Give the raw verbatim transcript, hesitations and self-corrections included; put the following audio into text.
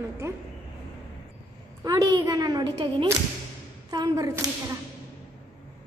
ಮತ್ತೆ ನೋಡಿ, ಈಗ ನಾನು ಹೊಡಿತಾ ಇದ್ದೀನಿ, ಸೌಂಡ್ ಬರುತ್ತೆ ಈ ಥರ.